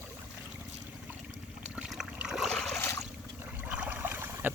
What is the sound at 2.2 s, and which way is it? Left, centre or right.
Boat, centre.